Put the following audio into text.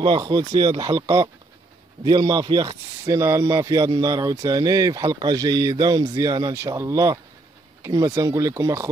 الله خوتي، هاد الحلقة ديال مافيا اختصينا المافيا هاد النهار عاوتاني في حلقة جيدة ومزيانه ان شاء الله. كما تنقول لكم.